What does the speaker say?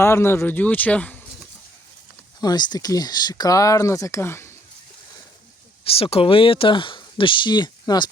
Гарна, родюча. Ось такі шикарна така. Соковита. Дощі нас.